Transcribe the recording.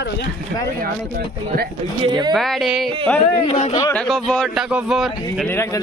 ये बड़े tug of war, tug of war.